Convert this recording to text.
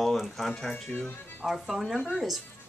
And contact you? Our phone number is